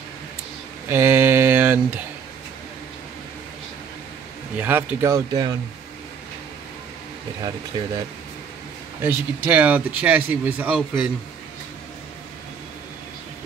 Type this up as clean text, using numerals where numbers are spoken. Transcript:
And you have to go down. Get how to clear that. As you can tell, the chassis was open.